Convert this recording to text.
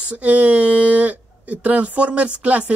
Transformers clase